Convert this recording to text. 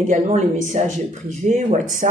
Également les messages privés, WhatsApp.